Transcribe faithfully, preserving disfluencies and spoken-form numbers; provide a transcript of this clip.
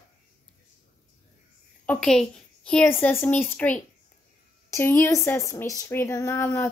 Okay, here's Sesame Street. To you, Sesame Street, and I'm not.